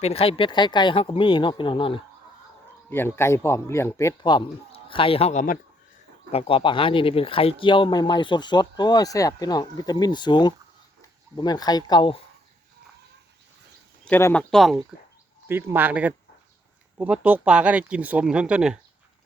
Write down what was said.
เป็นไข่เป็ดไข่ไก่เฮาก็มีเนาะพี่น้องเนาะนี่ เลี้ยงไก่พร้อมเลี้ยงเป็ดพร้อมไข่เฮาก็มา ประกอบอาหารนี่เป็นไข่เจียวใหม่ๆสดๆโอ้ยแซ่บพี่น้องวิตามินสูง บ่แม่นไข่เก่า จะได้หมักต้อง ติดหมากนี่ก็ ผู้มาตกปลาก็ได้กินสมทนตัวนี่